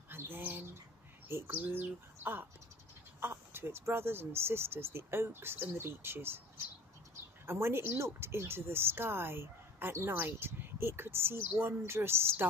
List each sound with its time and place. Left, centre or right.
0.1 s bird: right
3.2 s speech: right
7.4 s speech: right